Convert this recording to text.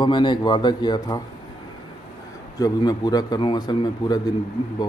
मैंने एक वादा किया था जो अभी मैं पूरा कर रहा हूँ। असल में पूरा दिन।